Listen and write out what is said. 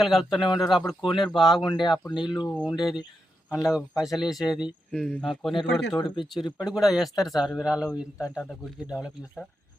కలుపుతూనే ఉండేవారు. అప్పుడు కోనేరు బాగుండే, అప్పుడు నీళ్లు ఉండేది, అందులో పైసలు వేసేది. కోనేరు కూడా తోడిపిచ్చారు. ఇప్పటికి కూడా వేస్తారు సార్ విరాళం, ఇంత అంటే అంత గుడికి డెవలప్ చేస్తారు.